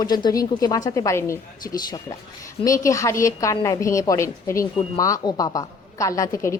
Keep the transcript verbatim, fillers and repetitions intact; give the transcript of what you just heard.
পর্যন্ত রিঙ্কুকে বাঁচাতে পারেননি চিকিৎসকরা। মেয়েকে হারিয়ে কান্নায় ভেঙে পড়েন রিঙ্কুর মা ও বাবা। কালনা থেকে।